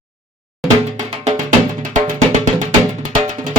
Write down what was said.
(no speech)